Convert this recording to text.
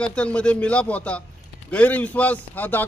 कार्यकर्त्यांमध्ये मिलाप होता. गैरविश्वास हा.